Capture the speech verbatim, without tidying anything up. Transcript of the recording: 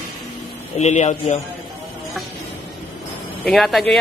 Ili-layout nyo. Ingatan nyo yan.